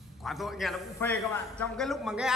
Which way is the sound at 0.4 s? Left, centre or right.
Centre.